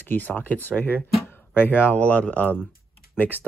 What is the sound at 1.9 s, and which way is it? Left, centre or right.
Speech, left.